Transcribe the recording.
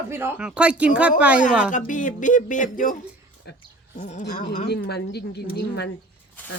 พี่น้อง ค่อยกินค่อยไปว่ะ ก็บีบบีบบีบอยู่ ยิ่งกินยิ่งมัน ยิ่งกินยิ่งมัน